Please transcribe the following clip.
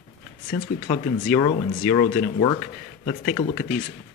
Since we plugged in 0 and 0 didn't work, let's take a look at these.